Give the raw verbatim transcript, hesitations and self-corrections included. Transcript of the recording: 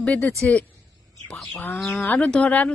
বেঁধেছে। বাবা, আরো ধর, আরো।